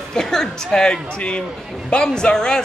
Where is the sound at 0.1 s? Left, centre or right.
Centre.